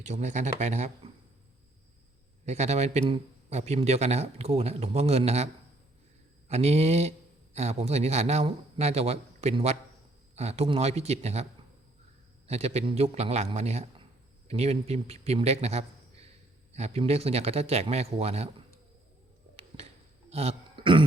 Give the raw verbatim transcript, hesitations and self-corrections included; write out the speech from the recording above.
ชมรายการถัดไปนะครับ รายการถัดไปเป็นพิมพ์เดียวกันนะครับเป็นคู่นะหลวงพ่อเงินนะครับ อันนี้ ผมสันนิษฐานน่าน่าจะว่าเป็นวัดทุ่งน้อยพิจิตรนะครับ น่าจะเป็นยุคหลังๆมานี่ฮะ อันนี้เป็นพิมพ์พิมพ์เล็กนะครับ พิมพ์เล็กส่วนใหญ่ก็จะแจกแม่ครัวนะครับ